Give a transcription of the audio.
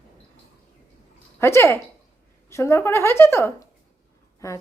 হয়েছে? সুন্দর করে হয়েছে তো? হ্যাঁ।